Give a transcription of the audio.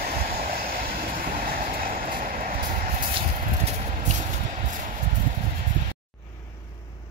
(no speech)